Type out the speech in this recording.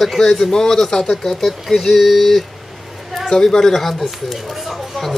タックフェーズモードスアタックアタック時ザビバレルハンです。ハン。